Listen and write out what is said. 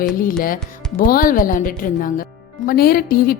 வெளியில பால் விளையாண்டுட்டு இருந்தாங்க. ரொம்ப நேரம் டிவி.